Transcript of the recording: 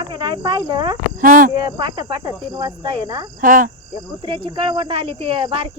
आम्ही नाही पाहिलं. हा. ते पाट पाट 3 वाजता आहे ना, त्या कुत्र्याची कळवंड आली, ते बारकी.